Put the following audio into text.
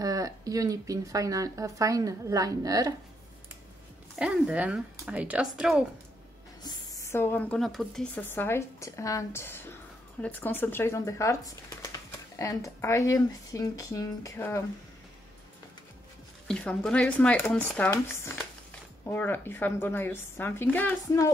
Unipin fine liner, and then I just draw. So I'm gonna put this aside and let's concentrate on the hearts. And I am thinking if I'm gonna use my own stamps or if I'm gonna use something else. No,